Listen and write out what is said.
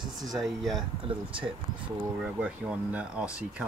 This is a little tip for working on RC cars.